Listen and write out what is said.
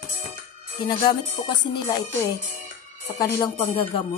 Ginagamit po kasi nila ito eh sa kanilang panggagamot.